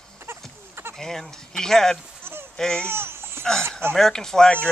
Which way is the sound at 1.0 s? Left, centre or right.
Centre.